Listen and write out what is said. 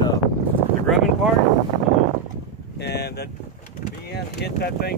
The grubbing part, and that BN hit that thing.